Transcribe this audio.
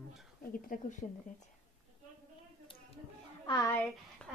এই গীতাটা খুব সুন্দর হয়েছে। আর।